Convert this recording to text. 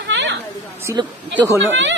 सिलो त्यो खोल्नु।